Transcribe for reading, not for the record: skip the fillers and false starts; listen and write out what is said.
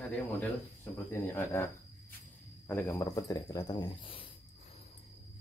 Ada yang model seperti ini, ada gambar petir ya, kelihatan ini.